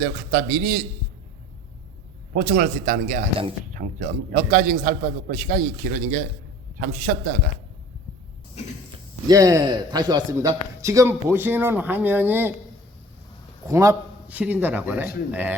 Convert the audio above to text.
갖다 미리 보충할 수 있다는 게 가장 장점. 여기까지 살펴보고 시간이 길어진 게 잠시 쉬었다가 예, 다시 왔습니다. 지금 보시는 화면이 공압 실린더라고 하나요? 네.